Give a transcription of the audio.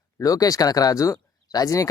Lokesh Kanakaraju, Rajinikanth.